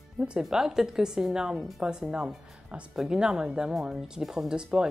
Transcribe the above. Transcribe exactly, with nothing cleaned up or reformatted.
Je ne sais pas, peut-être que c'est une arme. Enfin, c'est une arme. Ah, c'est pas une arme, évidemment, hein, vu qu'il est prof de sport.